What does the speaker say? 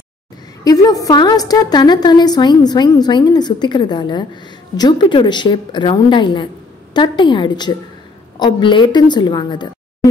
இவ்வளோ ஃபாஸ்ட்டாக தன்னைத்தானே ஸ்வைங் ஸ்வைங் ஸ்வைங்னு சுற்றிக்கிறதால ஜூபிட்டரோட ஷேப் ரவுண்டாக இல்லை, தட்டை ஆயிடுச்சு. ஒப்லேட்டுன்னு சொல்லுவாங்க அது.